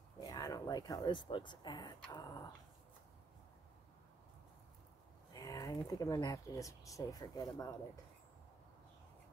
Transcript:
Yeah, I don't like how this looks at all. Yeah, I think I'm going to have to just say forget about it.